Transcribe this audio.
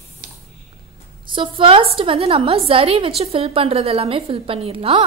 So first வந்து நம்ம ஜரி வச்சு ஃபில் பண்ணுறது எல்லாமே ஃபில் பண்ணிடலாம்.